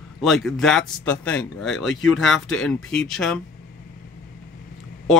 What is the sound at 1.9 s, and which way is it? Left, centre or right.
Speech, left.